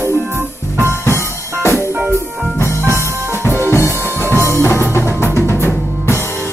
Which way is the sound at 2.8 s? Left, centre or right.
Right.